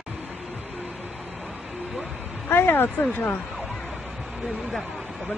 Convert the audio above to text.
哎呀，正常。